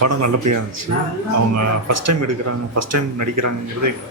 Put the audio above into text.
படம் நல்லபடியாக இருந்துச்சு. அவங்க ஃபஸ்ட் டைம் எடுக்கிறாங்க, ஃபஸ்ட் டைம் நடிக்கிறாங்கிறது.